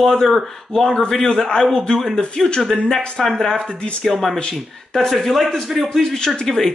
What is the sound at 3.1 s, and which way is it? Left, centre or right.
Speech, centre.